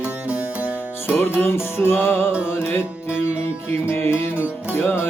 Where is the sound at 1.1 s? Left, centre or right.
Left.